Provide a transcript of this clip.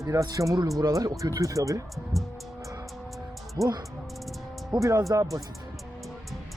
Biraz çamurlu buralar. O kötü tabii. Bu biraz daha basit.